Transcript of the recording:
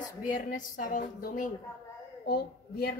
Viernes, sábado, domingo o viernes.